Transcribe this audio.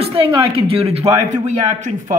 First thing I can do to drive the reaction forward.